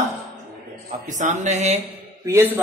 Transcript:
आपके सामने है। पीएच।